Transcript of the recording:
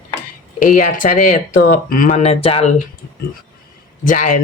এই আচারে এত মানে জাল যায়।